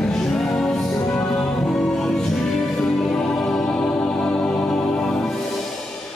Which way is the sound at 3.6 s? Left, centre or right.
Left.